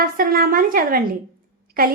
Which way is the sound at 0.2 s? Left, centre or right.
Right.